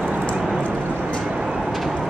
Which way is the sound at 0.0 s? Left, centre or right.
Right.